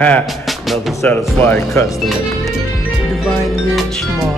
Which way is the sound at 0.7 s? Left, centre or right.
Centre.